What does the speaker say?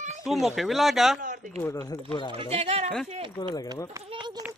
तू मोखे भी लागा। गोरा, गोरा है। हैं? गोरा लग रहा है।